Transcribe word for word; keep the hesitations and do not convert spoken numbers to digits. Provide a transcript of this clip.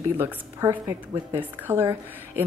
Looks perfect with this color. It